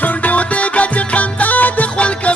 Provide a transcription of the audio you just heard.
شونډې ودېږه چې خندا دې خوند.